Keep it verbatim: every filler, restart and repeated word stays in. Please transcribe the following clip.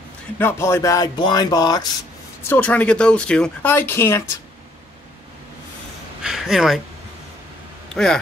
Not polybag, blind box. Still trying to get those two. I can't. Anyway. Oh yeah.